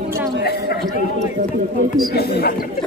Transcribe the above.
Kulang.